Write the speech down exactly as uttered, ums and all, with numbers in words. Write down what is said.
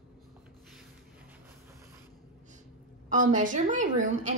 I'll measure my room and